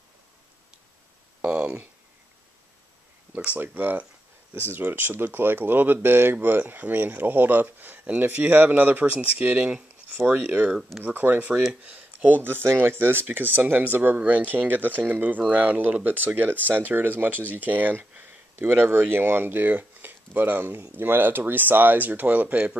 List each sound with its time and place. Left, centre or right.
1.4 s speech: right
3.5 s speech: right